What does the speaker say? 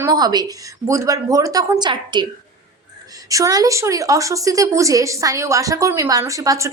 হবে। বুধবার ভোর তখন 4টে। সোনালির শরীর অস্বস্তিতে বুঝে স্থানীয় আশাকর্মী মানসী পাত্রকে।